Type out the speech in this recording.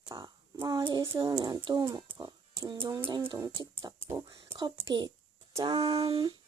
맛있으면 또 먹어. 딩동댕동 찌따뽀 커피 짠.